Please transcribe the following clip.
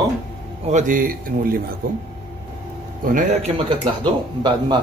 وغادي نولي معكم. وهنايا كما كتلاحظوا من بعد ما.